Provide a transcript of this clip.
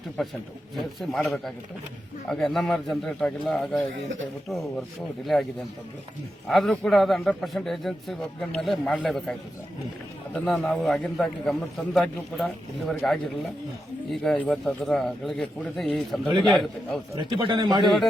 50% ಸೇರಿಸಿ ಮಾಡಬೇಕಾಗಿತ್ತು. ಆಗ NMR generate ಆಗಿಲ್ಲ, ಹಾಗಾಗಿ ಅಂತ ಹೇಳ್ಬಿಟ್ಟು ವರ್ಕು ಡಿಲೇ ಆಗಿದೆ ಅಂತಂದ್ರು. ಆದರೂ ಕೂಡ ಅದು 100% ಏಜೆನ್ಸಿ ಒಪ್ಕೊಂಡ ಮೇಲೆ ಮಾಡಲೇಬೇಕಾಯ್ತು ಸರ್. ಅದನ್ನು ನಾವು ಆಗಿಂದಾಗಿ ಗಮನಕ್ಕೆ ತಂದಾಗ್ಯೂ ಕೂಡ ಇಲ್ಲಿವರೆಗೆ ಆಗಿರಲಿಲ್ಲ. ಈಗ ಇವತ್ತು ಅದರ ಗಳಿಗೆ ಕೂಡಿದೆ. ಈ ಸಂದರ್ಭದಲ್ಲಿ ಆಗುತ್ತೆ. ಹೌದು ಸರ್. ಪ್ರತಿಭಟನೆ ಮಾಡಿ.